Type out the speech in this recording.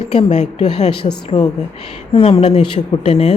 Welcome back to Hashes vlog. ഇന്ന് നമ്മുടെ നിഷുക്കുട്ടന്